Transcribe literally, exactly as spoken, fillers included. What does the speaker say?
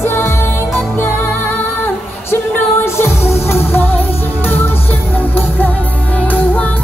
ใจ งดงามฉันรู้ว่าฉันมันเป็นใครฉันรู้ว่าฉันมันคือใครไม่ได้หวัง